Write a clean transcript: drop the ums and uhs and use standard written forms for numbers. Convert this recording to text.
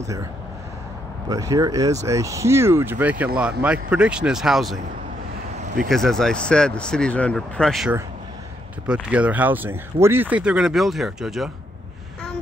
Here. But here is a huge vacant lot. My prediction is housing, because as I said, the cities are under pressure to put together housing. What do you think they're going to build here, Jojo?